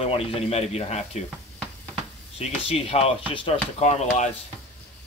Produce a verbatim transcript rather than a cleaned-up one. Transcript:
Want to use any med if you don't have to. So you can see how it just starts to caramelize.